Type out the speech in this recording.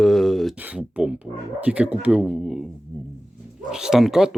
Тьфу, помпу. Тільки купив станка.